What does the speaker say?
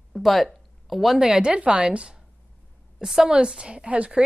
But one thing I did find is someone has created.